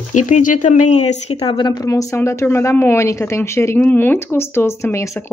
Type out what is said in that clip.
E pedi também esse que tava na promoção da Turma da Mônica. Tem um cheirinho muito gostoso também essa